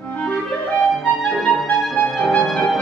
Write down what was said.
(no speech)